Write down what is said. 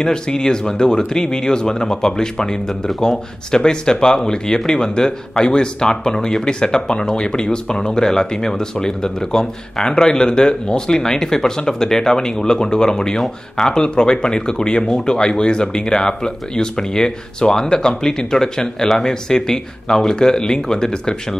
Beginner serious வந்து ஒரு 3 videos வந்து நம்ம பப்ளிஷ் பண்ணியிருந்திருக்கோம். ஸ்டெப் பை ஸ்டெப்பாக உங்களுக்கு எப்படி வந்து iOS start பண்ணணும், எப்படி செட்டப் பண்ணணும், எப்படி யூஸ் பண்ணணுங்கிற எல்லாத்தையுமே வந்து சொல்லியிருந்திருக்கோம். ஆண்ட்ராய்டிலிருந்து mostly 95% of the டேட்டாவை நீங்கள் உள்ள கொண்டு வர முடியும். ஆப்பிள் ப்ரொவைட் பண்ணியிருக்கக்கூடிய move to iOS அப்படிங்கிற ஆப்ல யூஸ் பண்ணியே. ஸோ அந்த கம்ப்ளீட் இன்ட்ரோடக்ஷன் எல்லாமே சேர்த்தி நான் உங்களுக்கு லிங்க் வந்து டிஸ்கிரிப்ஷனில்.